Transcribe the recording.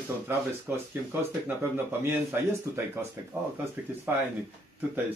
Tą trawę z Kostkiem. Kostek na pewno pamięta. Jest tutaj Kostek. O, Kostek jest fajny. Tutaj jest.